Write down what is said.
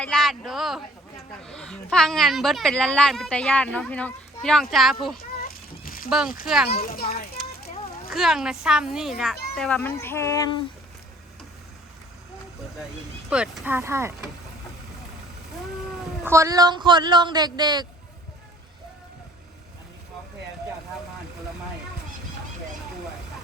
ล้านเด้อ ฟังงานเบิดเป็นล้านๆ เป็นตาย้านเนาะพี่น้อง พี่น้องจ้าผู้ เบิ่งเครื่อง เครื่องนะซ้ำนี่ละ แต่ว่ามันแพง เปิดผ้าถ่าย ขนลง ขนลงเด็กๆ อันนี้ของแถมจากทางบ้านผลไม้ แถมกล้วย